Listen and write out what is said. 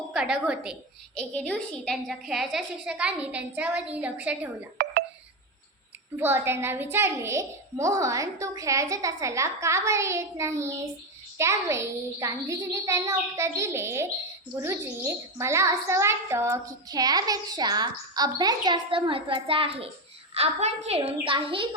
कडक होते. एके दिवशी त्यांच्या खेळाच्या शिक्षकांनी त्यांच्यावरती लक्ष ठेवलं व त्यांना विचारले, "मोहन, तू खेळाच्या तासाला का बरे येत नाहीस?" त्यावेळी गांधीजींनी त्यांना उत्तर दिले, "गुरुजी, मला असं वाटतं की खेळापेक्षा अभ्यास जास्त महत्त्वाचा आहे. आपण खेळून काही